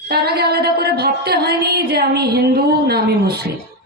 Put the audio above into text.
তার আগে আলাদা করে ভাবতে হয়নি যে আমি হিন্দু না আমি মুসলিম।